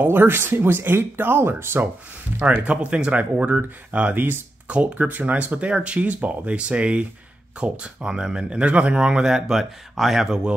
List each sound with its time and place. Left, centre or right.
0.0 s speech: right
2.3 s speech: right
9.0 s speech: centre